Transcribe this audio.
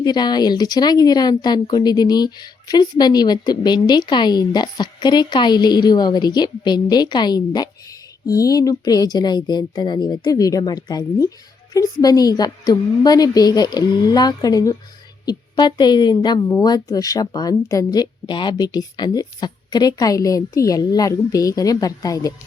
ಇದ್ದೀರಾ? ಎಲ್ಲರೂ ಚೆನ್ನಾಗಿದ್ದೀರಾ ಅಂತ ಅಂದ್ಕೊಂಡಿದ್ದೀನಿ. ಫ್ರೆಂಡ್ಸ್, ಬನ್ನಿ ಇವತ್ತು ಬೆಂಡೆಕಾಯಿಯಿಂದ ಸಕ್ಕರೆ ಕಾಯಿಲೆ ಇರುವವರಿಗೆ ಬೆಂಡೆಕಾಯಿಯಿಂದ ಏನು ಪ್ರಯೋಜನ ಇದೆ ಅಂತ ನಾನಿವತ್ತು ವಿಡಿಯೋ ಮಾಡ್ತಾ ಇದ್ದೀನಿ. ಫ್ರೆಂಡ್ಸ್, ಬನ್ನಿ ಈಗ ತುಂಬಾ ಬೇಗ ಎಲ್ಲ ಕಡೆಯೂ 25ರಿಂದ 30 ವರ್ಷ ಬಂತಂದರೆ ಡಯಾಬಿಟಿಸ್ ಅಂದರೆ ಸಕ್ಕರೆ ಕಾಯಿಲೆ ಅಂತೂ ಎಲ್ಲರಿಗೂ ಬೇಗನೆ ಬರ್ತಾ ಇದೆ.